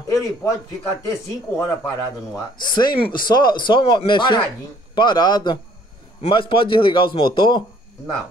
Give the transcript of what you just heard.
Ele pode ficar até 5 horas parado no ar. Sem, só mexendo. Paradinho. Parado. Mas pode desligar os motores? Não.